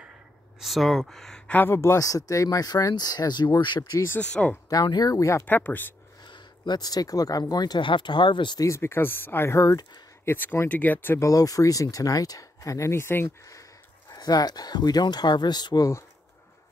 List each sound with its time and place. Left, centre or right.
0.6 s speech: centre
1.5 s speech: left
1.8 s speech: left
4.2 s speech: centre
5.0 s speech: left
5.5 s speech: left
6.2 s speech: left
8.5 s speech: left
10.3 s speech: left
11.1 s speech: left
14.1 s speech: left